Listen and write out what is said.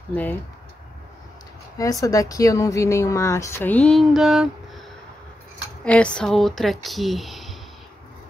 Né? Essa daqui eu não vi nenhuma haste ainda. Essa outra aqui.